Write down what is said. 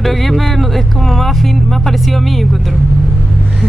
Pero Gepe es como más fin, más parecido a mí, encuentro.